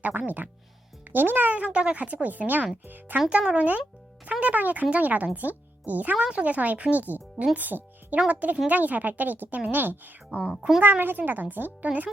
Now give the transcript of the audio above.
있다고 합니다. 예민한 성격을 가지고 있으면 장점으로는 상대방의 감정이라든지 이 상황 속에서의 분위기, 눈치 이런 것들이 굉장히 잘 발달해 있기 때문에 공감을 해준다든지 또는